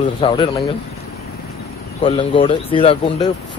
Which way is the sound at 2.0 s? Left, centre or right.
Centre.